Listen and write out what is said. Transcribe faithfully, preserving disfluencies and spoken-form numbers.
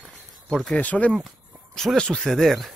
Porque suelen, suele suceder.